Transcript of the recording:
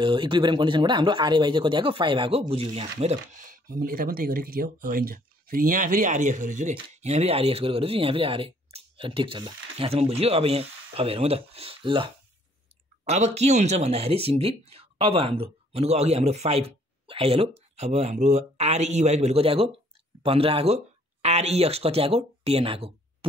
Equilibrium कन्डिसनबाट हाम्रो आरएवाई चाहिँ कति आएको? 5 आएको बुझ्यो यहाँसम्म है त। मैले यता पनि त्यही गरेँ कि के हो? होइन, फेरि यहाँ फेरि आरइएक्स गरेको छु कि, यहाँ फेरि आरइएक्स गरेको छु, यहाँ फेरि आरए, ठिक छ। ल, यहाँसम्म बुझ्यो। अब यहाँ अब हेरौँ त। ल, अब के हुन्छ भन्दाखेरि सिम्पली अब हाम्रो भनेको अघि हाम्रो 5 आइहाल्यो। अब हाम्रो आरइवाईको भेल्यु कति आएको? 15 आएको। आरइएक्स कति आएको? 10 आएको।